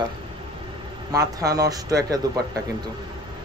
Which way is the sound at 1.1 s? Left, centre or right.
Centre.